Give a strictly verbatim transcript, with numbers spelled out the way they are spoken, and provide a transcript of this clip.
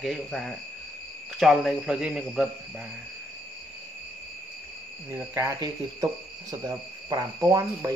គេថាខ្យល់នៃផ្លូវមានកម្រិតបាទនាឡិកាគេគេផ្ទុកសុទ្ធតែប្រាំពាន់។